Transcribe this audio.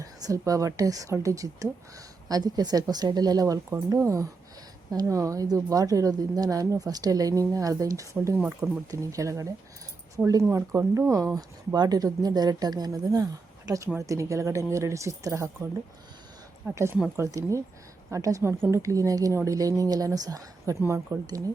ಸ್ವಲ್ಪ ಬಟ್ಟೆ ಶಾರ್ಟೇಜ್ ಇತ್ತು, ಅದಕ್ಕೆ ಸ್ವಲ್ಪ ಸೈಡಲ್ಲೆಲ್ಲ ಹೊಲ್ಕೊಂಡು ನಾನು ಇದು ಬಾರ್ಡ್ರ್ ಇರೋದ್ರಿಂದ ನಾನು ಫಸ್ಟೇ ಲೈನಿಂಗ್ನ ಅರ್ಧ ಇಂಚ್ ಫೋಲ್ಡಿಂಗ್ ಮಾಡ್ಕೊಂಡ್ಬಿಡ್ತೀನಿ. ಕೆಳಗಡೆ ಫೋಲ್ಡಿಂಗ್ ಮಾಡಿಕೊಂಡು ಬಾರ್ಡ್ರ್ ಇರೋದ್ರಿಂದ ಡೈರೆಕ್ಟಾಗಿ ನಾನು ಅದನ್ನು ಅಟ್ಯಾಚ್ ಮಾಡ್ತೀನಿ. ಕೆಳಗಡೆ ಹಂಗೆ ರೆಡಿ ಸ್ಟಿಚ್ ಥರ ಹಾಕ್ಕೊಂಡು ಅಟ್ಯಾಚ್ ಮಾಡ್ಕೊಳ್ತೀನಿ. ಅಟ್ಯಾಚ್ ಮಾಡಿಕೊಂಡು ಕ್ಲೀನಾಗಿ ನೋಡಿ ಲೈನಿಂಗ್ ಎಲ್ಲನೂ ಸಹ ಕಟ್ ಮಾಡ್ಕೊಳ್ತೀನಿ.